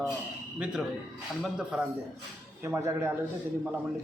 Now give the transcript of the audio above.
मित्र हनुमंत फरांदे हे माझ्याकडे आले होते. त्यांनी मला म्हणले.